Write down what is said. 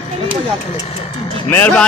مهرباني.